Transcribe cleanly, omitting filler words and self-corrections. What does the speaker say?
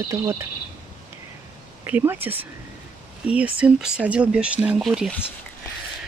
Это вот клематис. И сын посадил бешеный огурец.